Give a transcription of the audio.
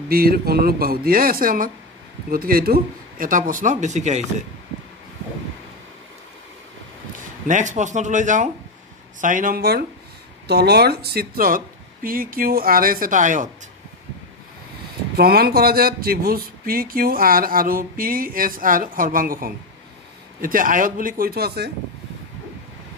বিৰ অনুৰূপ বাহু দিয়াই আছে আমাক, গতিকে এইটো এটা প্ৰশ্ন বেছিকৈ আহিছে। নেক্সট প্ৰশ্নটোলৈ যাওঁ, 4 নম্বৰ। তলৰ চিত্ৰত PQRS এটা আয়ত। প্ৰমাণ কৰা যে ত্ৰিভুজ PQR আৰু PSR সৰ্বাংগসম। এতিয়া আয়ত বুলি কৈ থোৱা আছে।